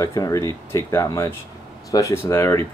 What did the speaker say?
I couldn't really take that much, especially since I already